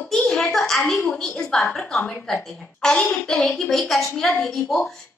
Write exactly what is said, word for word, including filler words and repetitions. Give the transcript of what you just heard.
है तो एली गोनी इस बात पर कमेंट करते हैं। एली लिखते हैं कि भाई कश्मीरा दीदी को।